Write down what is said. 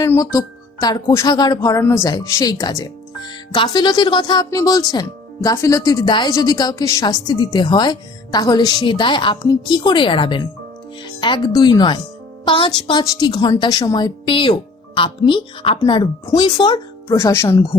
মতো তার কোষাগার ভরানো যায় সেই কাজে। গাফিলতির কথা আপনি বলছেন, গাফিলতির দায়ে যদি কাউকে শাস্তি দিতে হয় তাহলে সে দায় আপনি কি করে এড়াবেন? এক দুই নয়, 5-5টি ঘন্টা সময় পেয়েও আপনি আপনার ভুঁইফোড় প্রশাসন।